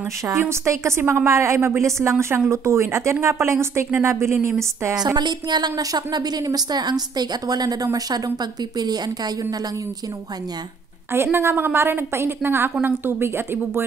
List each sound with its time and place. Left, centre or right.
0.3 s speech: right
4.9 s speech: right
8.7 s speech: right
11.3 s a woman's voice: right